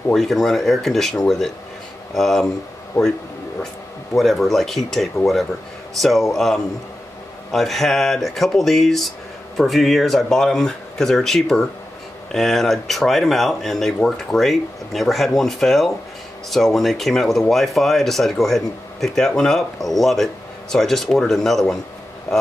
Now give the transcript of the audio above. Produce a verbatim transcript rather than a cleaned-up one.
Or you can run an air conditioner with it, um, or, or whatever, like heat tape or whatever. So um, I've had a couple of these for a few years. I bought them because they were cheaper, and I tried them out, and they worked great. I've never had one fail. So when they came out with a Wi-Fi, I decided to go ahead and pick that one up. I love it. So I just ordered another one.